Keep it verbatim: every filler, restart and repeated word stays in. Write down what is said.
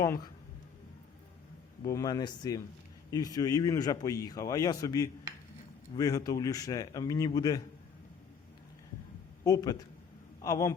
Бо в мене з цим. І все, і він вже поїхав. А я собі виготовлю ще. А мені буде опыт, а вам.